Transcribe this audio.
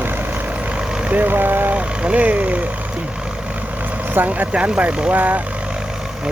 แต่ว่าก็เลย สั่งอาจารย์ไปบอกว่า ให้